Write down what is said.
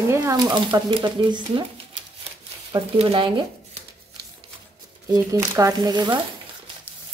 हम पतली पतली इसमें पट्टी बनाएंगे 1 इंच काटने के बाद।